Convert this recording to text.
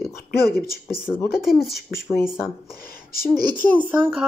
Kutluyor gibi çıkmışsınız burada. Temiz çıkmış bu insan. Şimdi iki insan.